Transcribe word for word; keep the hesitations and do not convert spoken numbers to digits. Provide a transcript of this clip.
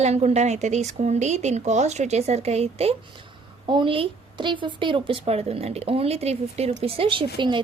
అనుకుంటానైతే తీసుకోండి. దీని కాస్ట్ వచ్చేసరికి అయితే only three fifty rupees పడుతుందండి. Only three fifty rupees shipping. అయితే.